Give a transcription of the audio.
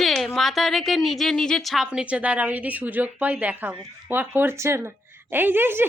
মাথা রেখে নিজে নিজে ছাপ নিচ্ছে। দাঁড়া, আমি যদি সুযোগ পাই দেখাবো। ও আর করছে না। এই যে।